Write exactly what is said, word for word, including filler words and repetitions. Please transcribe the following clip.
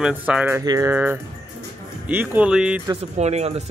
Inside right here. Equally disappointing on the